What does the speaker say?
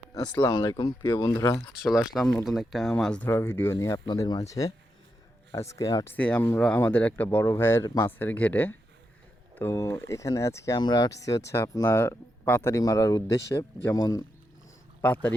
আসসালামু আলাইকুম প্রিয় বন্ধুরা, চলে আসলাম নতুন একটা মাছ ধরার ভিডিও নিয়ে আপনাদের মাঝে। আজকে আসছি আমরা আমাদের একটা বড় ভাইয়ের মাছের ঘেরে। তো এখানে আজকে আমরা আসছি হচ্ছে আপনার পাতারি মারার উদ্দেশ্যে। যেমন পাতারি।